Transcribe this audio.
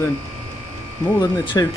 More than the two